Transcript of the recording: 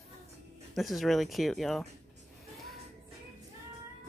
This is really cute, y'all.